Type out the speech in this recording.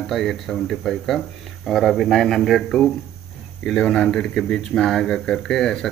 था 875 का, और अभी 900 टू 1100 के बीच में आएगा करके ऐसा।